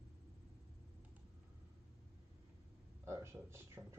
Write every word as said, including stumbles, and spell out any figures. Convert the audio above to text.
Oh, so it's trying to.